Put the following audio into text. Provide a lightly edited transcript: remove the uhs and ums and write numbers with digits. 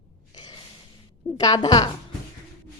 গাধা।